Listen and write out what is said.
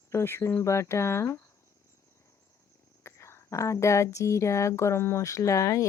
রসুন বাটা, আদা, জিরা, গরম মশলা।